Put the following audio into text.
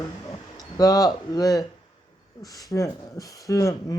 R, L, Ş, S,